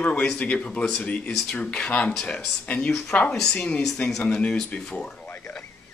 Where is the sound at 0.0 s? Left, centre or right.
Left.